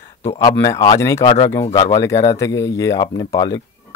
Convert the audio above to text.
तो अब मैं आज नहीं काट रहा क्योंकि घर वाले कह रहे थे कि ये आपने पालक।